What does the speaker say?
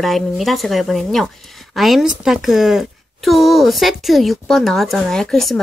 라임입니다. 제가 이번에는요, 아임스타크 2 세트 6번 나왔잖아요. 크리스마스.